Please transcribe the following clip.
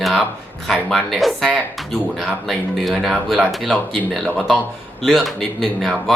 นะครับไขมันเนี่ยแทรกอยู่นะครับในเนื้อนะครับเวลาที่เรากินเนี่ยเราก็ต้องเลือกนิดนึงนะครับว่า